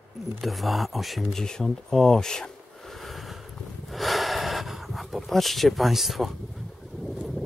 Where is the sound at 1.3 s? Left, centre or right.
Centre.